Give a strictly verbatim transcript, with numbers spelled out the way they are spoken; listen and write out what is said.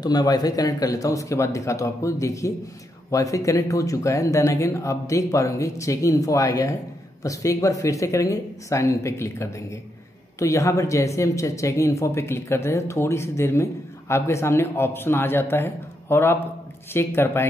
तो मैं wifi connect कर लेता हूँ, उसके बाद दिखाता हूँ आपको। देखिए वाईफाई कनेक्ट हो चुका है। Then again आप देख पा रहे होंगे चेकिंग इन्फो आ गया है। बस एक बार फिर से करेंगे, साइन इन पे क्लिक कर देंगे। तो यहाँ पर जैसे हम चेकिंग इन्फो पे क्लिक करते हैं, थोड़ी सी देर में आपके सामने ऑप्शन आ जाता है और आप चेक कर पाएंगे।